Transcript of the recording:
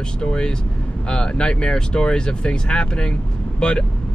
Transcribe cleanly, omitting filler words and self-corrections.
Stories, nightmare stories of things happening. But